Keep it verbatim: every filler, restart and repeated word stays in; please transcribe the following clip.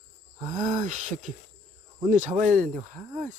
아, 이 새끼. 오늘 잡아야 되는데, 아,